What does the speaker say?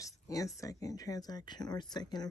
And second transaction or second.